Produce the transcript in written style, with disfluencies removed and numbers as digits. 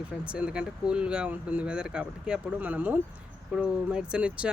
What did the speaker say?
Friends. ఎందుకంటే కూల్గా ఉంటుంది వెదర్ కాబట్టి. అప్పుడు మనము ఇప్పుడు మెడిసిన్.